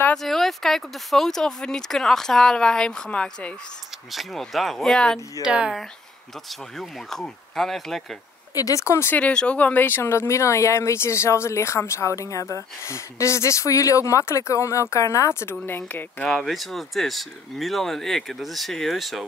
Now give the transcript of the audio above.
Laten we heel even kijken op de foto of we niet kunnen achterhalen waar hij hem gemaakt heeft. Misschien wel daar hoor. Ja, daar. Dat is wel heel mooi groen. Gaan echt lekker. Dit komt serieus ook wel een beetje omdat Milan en jij een beetje dezelfde lichaamshouding hebben. Dus het is voor jullie ook makkelijker om elkaar na te doen, denk ik. Ja, weet je wat het is? Milan en ik, dat is serieus zo.